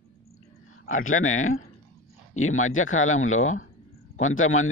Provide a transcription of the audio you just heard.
అట్లనే ఈ మధ్యకాలంలో కొంతమంది.